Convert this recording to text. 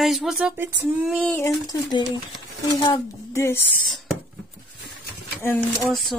Guys, what's up? It's me, and today we have this and also